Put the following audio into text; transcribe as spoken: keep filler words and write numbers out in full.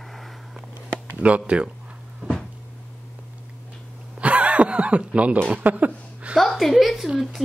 だってよ。なんだろう。だって目つぶって。